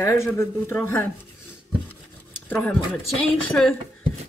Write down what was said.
Żeby był trochę może cieńszy.